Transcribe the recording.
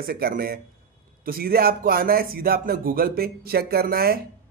कैसे करने हैं। तो सीधे आपको आना है, सीधा अपना गूगल पे चेक करना है।